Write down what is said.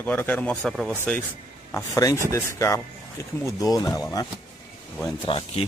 Agora eu quero mostrar para vocês a frente desse carro, o que que mudou nela, né? Vou entrar aqui.